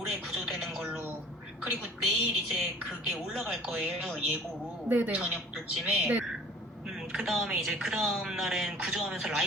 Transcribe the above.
모레 구조되는 걸로. 그리고 내일 이제 그게 올라갈 거예요. 예고. 네네. 저녁 때쯤에. 네. 그 다음에 이제 그 다음 날엔 구조하면서.